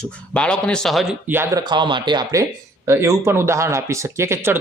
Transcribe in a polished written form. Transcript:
બાળકોને સહજ યાદ રખવા માટે આપણે એવું પણ ઉદાહરણ આપી શકીએ કે ચડતું.